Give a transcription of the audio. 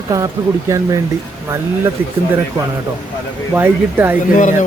കാപ്പി കുടിക്കാൻ വേണ്ടി നല്ല തിക്കും തിരക്കുമാണ് കേട്ടോ. വൈകിട്ടായി കഴിഞ്ഞാൽ.